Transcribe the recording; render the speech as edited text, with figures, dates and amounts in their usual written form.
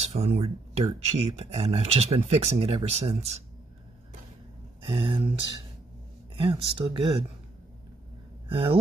Phone were dirt cheap, and I've just been fixing it ever since. And yeah, it's still good. A